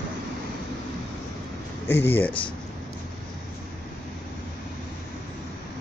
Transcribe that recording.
Idiots.